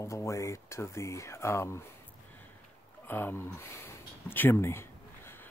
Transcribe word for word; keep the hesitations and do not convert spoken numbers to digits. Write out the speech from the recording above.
All the way to the um, um, chimney.